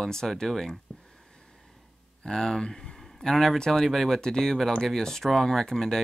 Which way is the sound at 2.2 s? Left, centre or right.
Centre.